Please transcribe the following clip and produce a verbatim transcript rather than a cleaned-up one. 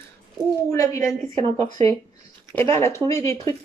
Ouh, la vilaine, qu'est-ce qu'elle a encore fait? Eh ben, elle a trouvé des trucs.